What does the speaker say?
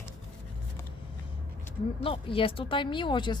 No, jest tutaj miłość, jest